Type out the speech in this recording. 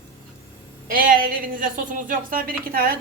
Eğer evinizde sosunuz yoksa bir iki tane.